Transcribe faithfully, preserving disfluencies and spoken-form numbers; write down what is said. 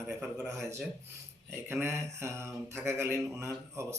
Refer করা হয়েছে। এখানে আহ, থাকাকালীন ওনার অবস্থা।